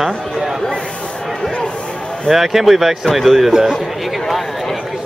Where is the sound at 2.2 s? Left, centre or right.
Centre.